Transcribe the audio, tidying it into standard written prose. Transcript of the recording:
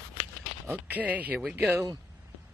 Okay, here we go.